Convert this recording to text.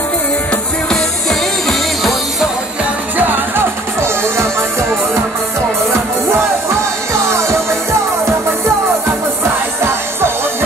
ชีวิตดีดีคนโสดอย่างฉันโสดมาโดมาโดมาว้ายว้ายย่อมาย่อมาย่อมาสายสายโสด